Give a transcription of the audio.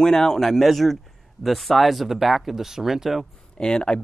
Went out and I measured the size of the back of the Sorento, and I